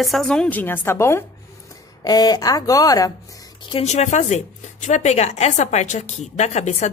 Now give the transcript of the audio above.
Essas ondinhas, tá bom? Agora, o que que a gente vai fazer? A gente vai pegar essa parte aqui da cabeça.